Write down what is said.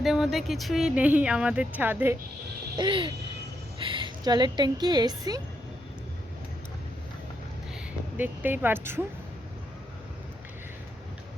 মধ্যে কিছুই নেই আমাদের ছাদে। জলের ট্যাঙ্কি, এসি, দেখতেই পারছো।